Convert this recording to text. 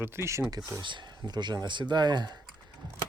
Тріщинки, тобто дружина сідає.